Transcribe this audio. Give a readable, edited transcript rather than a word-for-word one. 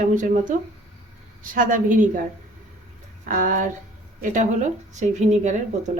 চামচের মতো সাদা ভিনিগার। আর এটা হলো সেই ভিনিগারের বোতল।